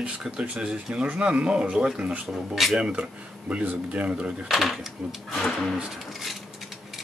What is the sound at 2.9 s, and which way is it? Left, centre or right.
Speech, centre.